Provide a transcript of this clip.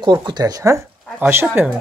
Korkutel. Ha? Ahşap ev mi?